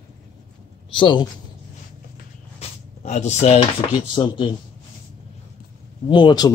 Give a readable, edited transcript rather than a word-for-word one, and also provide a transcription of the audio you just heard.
So I decided to get something more to